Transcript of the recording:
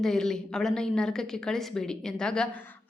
ಇರಲಿ, ಅವಳನ್ನು ಈ ನರಕಕ್ಕೆ ಕಳಿಸಬೇಡಿ ಎಂದಾಗ.